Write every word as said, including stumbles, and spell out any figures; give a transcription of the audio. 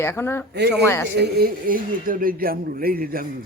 এখনো সময় আসে। এই এই যে তোর এই জামরুল, এই যে জামরুল।